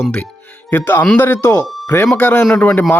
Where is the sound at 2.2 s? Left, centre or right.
Left.